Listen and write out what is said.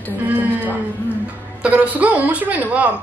入れてる人は。だから、すごい面白いのは。